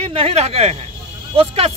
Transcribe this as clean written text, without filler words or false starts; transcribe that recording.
नहीं रह गए हैं। उसका।